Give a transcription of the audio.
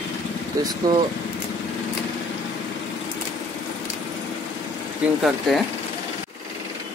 तो इसको फिटिंग करते हैं।